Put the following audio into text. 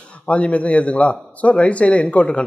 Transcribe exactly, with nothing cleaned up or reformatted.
Volume ஏற்றுனா ஏறுதுங்களா? So right சைடில் encoder.